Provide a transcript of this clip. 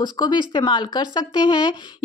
उसको भी इस्तेमाल कर सकते हैं।